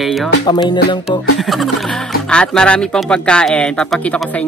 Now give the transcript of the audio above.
Pamay na lang po. At marami pang pagkain. Papakita ko sa inyo.